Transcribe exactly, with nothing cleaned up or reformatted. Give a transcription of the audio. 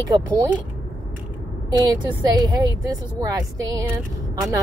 A point and to say, hey, this is where I stand. I'm not.